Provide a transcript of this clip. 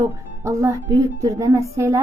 Allah büyüktür demeseler.